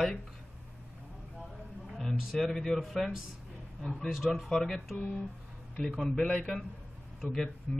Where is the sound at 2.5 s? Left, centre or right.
Centre.